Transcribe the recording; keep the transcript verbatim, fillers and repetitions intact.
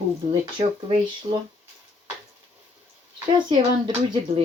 Бубличок вийшло. Зараз я вам, друзі, ближче.